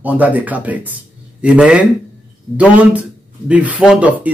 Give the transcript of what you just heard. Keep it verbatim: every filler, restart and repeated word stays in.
under the carpet. Amen. Don't be fond of